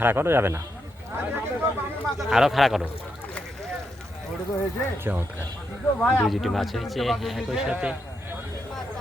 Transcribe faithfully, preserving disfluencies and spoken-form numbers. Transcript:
খাড়া করো, যাবে না, আরও খাড়া করো। চমৎকার, দুই দুটি মাছ হয়েছে একই সাথে।